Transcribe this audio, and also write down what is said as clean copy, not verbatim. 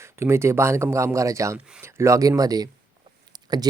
तुम्ही ते बांधकाम कामगाराच्या लॉग इनमध्ये जे.